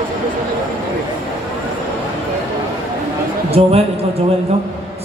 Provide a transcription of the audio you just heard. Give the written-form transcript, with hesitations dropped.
Joel, ikaw Joel, no?